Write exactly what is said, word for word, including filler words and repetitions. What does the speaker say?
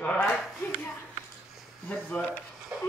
All right? Yeah. Headbutt.